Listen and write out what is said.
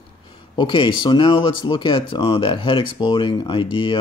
Okay, so now let's look at that head exploding idea.